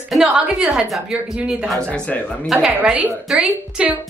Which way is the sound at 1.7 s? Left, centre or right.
Centre.